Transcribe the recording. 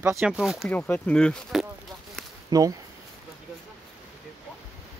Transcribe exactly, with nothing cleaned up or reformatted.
Parti un peu en couille en fait, mais non.